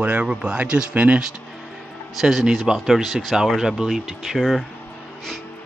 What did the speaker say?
Whatever, but I just finished. It says it needs about 36 hours, I believe, to cure.